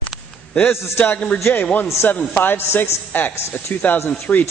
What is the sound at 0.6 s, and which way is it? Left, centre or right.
Speech, left.